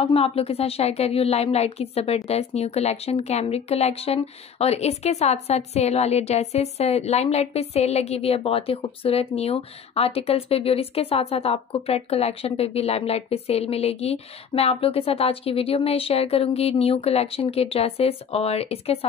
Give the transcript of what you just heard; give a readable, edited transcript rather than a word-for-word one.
मैं आप लोग के साथ शेयर कर रही हूँ लाइमलाइट की ज़बरदस्त new collection, cambric collection और इसके साथ साथ सेल वाले ड्रेसेस। लाइमलाइट पे सेल लगी हुई है बहुत ही खूबसूरत न्यू आर्टिकल्स पे भी और इसके साथ साथ आपको प्रेट कलेक्शन पे भी लाइमलाइट पे सेल मिलेगी। मैं आप लोग के साथ आज की वीडियो में शेयर करूंगी न्यू कलेक्शन के ड्रेसेस और इसके साथ।